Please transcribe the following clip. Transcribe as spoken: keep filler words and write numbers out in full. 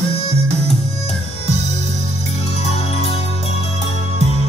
(no speech)